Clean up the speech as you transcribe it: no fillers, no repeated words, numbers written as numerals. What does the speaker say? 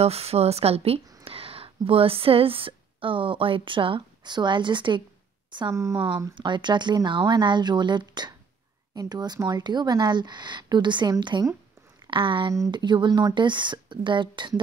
Of Sculpey versus Oytra. So I'll just take some Oytra clay now and I'll roll it into a small tube and I'll do the same thing, and you will notice that